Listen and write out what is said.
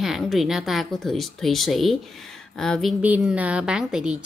Hãng Renata của Thụy Sĩ. Viên pin bán tại địa.